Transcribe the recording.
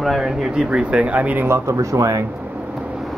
And I are in here debriefing. I'm eating leftover shuang.